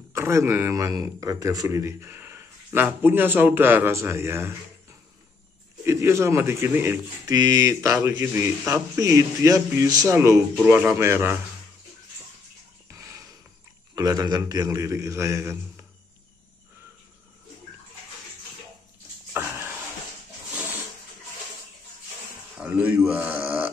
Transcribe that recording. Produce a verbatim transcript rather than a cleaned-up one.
Keren memang Red Devil ini. Nah, punya saudara saya itu ya sama di gini, ditaruh gini, tapi dia bisa loh berwarna merah. Kelihatan kan dia ngelirik ke saya kan. Halo Iwa.